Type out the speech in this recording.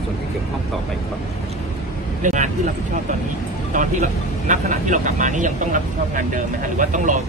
ส่วนที่เกี่ยวข้องต่อไปครับ ในงานที่รับผิดชอบตอนนี้ ตอนที่เราณขณะที่เรากลับมานี่ยังต้องรับผิดชอบงานเดิมไหมฮะหรือว่าต้องรอ